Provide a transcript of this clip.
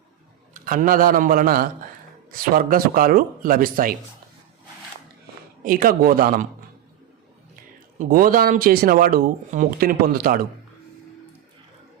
అన్నదానం వలన స్వర్గ సుఖాలు లభిస్తాయి. ఇక గోదానం. గోదానం చేసిన వాడు ముక్తిని పొందుతాడు.